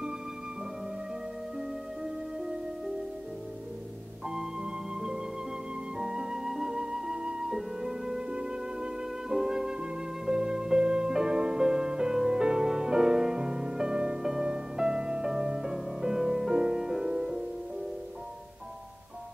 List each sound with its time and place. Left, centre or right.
4.3 s music: centre
5.9 s flute: centre
7.5 s music: centre